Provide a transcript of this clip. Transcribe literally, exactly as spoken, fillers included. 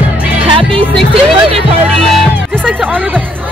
Happy sixteenth birthday party! Just like to honor the